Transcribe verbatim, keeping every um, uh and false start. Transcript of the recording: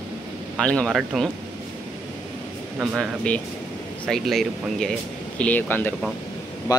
ஆளுங்க வரட்டும், நம்ம அப்படியே சைடில் இருப்போம், இங்கே கீழே உட்காந்துருப்போம்.